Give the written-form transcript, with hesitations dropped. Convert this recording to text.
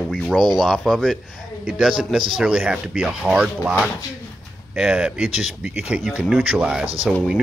We roll off of it. It doesn't necessarily have to be a hard block. You can neutralize. And so when we